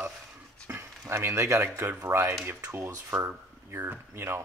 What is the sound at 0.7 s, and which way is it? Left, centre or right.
Speech, right.